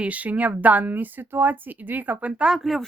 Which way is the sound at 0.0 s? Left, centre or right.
Right.